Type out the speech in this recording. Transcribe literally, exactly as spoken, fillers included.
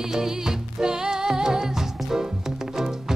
Best.